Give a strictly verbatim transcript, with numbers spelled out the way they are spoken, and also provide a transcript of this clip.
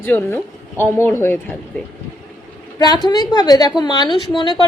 জন্য অমর হয়ে থাকবে। প্রাথমিকভাবে দেখো, মানুষ মনে করে।